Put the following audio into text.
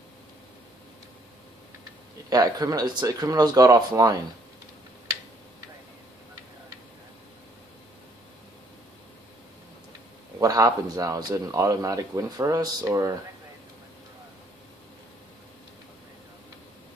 Yeah, criminals got offline. What happens now? Is it an automatic win for us, or?